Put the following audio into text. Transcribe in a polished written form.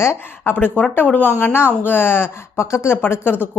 அப்படி குறட்டை விடுவாங்கன்னா அவங்க பக்கத்தில் படுக்கிறதுக்கோ.